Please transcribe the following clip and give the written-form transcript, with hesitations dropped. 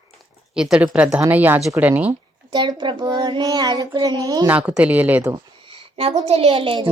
ఇతడు ప్రధాన యాజకుడని ఇతడు ప్రభువుని యాజకుడని నాకు తెలియలేదు. నాకు తెలియలేదు.